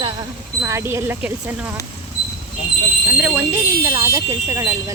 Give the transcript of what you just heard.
ಮಾಡಿ ಎಲ್ಲ ಕೆಲಸನೂ ಅಂದರೆ ಒಂದೇ ದಿನದಲ್ಲಿ ಆಗೋ ಕೆಲಸಗಳಲ್ವಲ್ಲ.